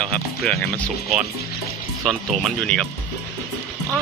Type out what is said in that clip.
ครับ เพื่อให้มันสุกก่อน ส่วนตัวมันอยู่นี่ครับ